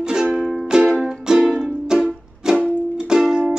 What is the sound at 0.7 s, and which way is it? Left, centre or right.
Music, centre.